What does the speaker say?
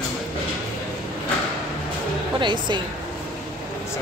What are you saying?